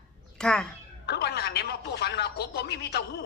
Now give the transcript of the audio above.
ค่ะ คือวันหันเนี่ยมาปู่ฝันว่ากบบ่มี มีแต่ฮู